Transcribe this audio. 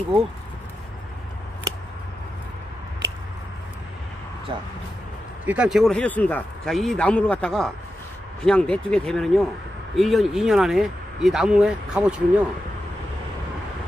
자, 일단 제거를 해줬습니다. 자, 이 나무를 갖다가 그냥 냅두게 되면은요, 1년, 2년 안에 이 나무의 값어치는요.